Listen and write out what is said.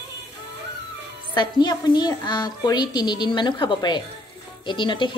চাটনি আপুনি কৰি তিনিদিনমানো খাব পাৰে, এদিনতে।